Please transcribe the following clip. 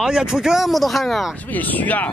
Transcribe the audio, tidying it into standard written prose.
哎呀，出这么多汗啊！是不是也虚啊？